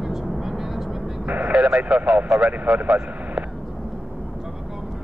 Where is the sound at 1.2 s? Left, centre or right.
Right.